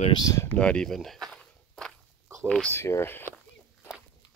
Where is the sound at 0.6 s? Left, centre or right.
Centre.